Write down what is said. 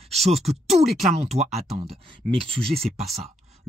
Chose que tous les Clermontois attendent. Mais le sujet, c'est pas ça.